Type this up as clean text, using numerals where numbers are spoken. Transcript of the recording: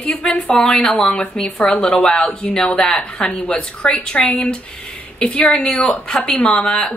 If you've been following along with me for a little while, you know that Honey was crate trained. If you're a new puppy mama,